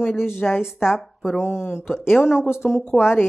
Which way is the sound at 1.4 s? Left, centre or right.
Left.